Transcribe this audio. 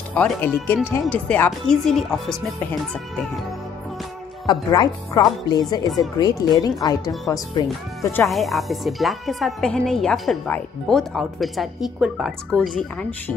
और एलिगेंट हैं, जिसे आप इजीली ऑफिस में पहन सकते हैं। A bright crop blazer is a great layering item for spring. तो चाहे आप इसे ब्लैक के साथ पहने या फिर white, both outfits are equal parts cozy and chic.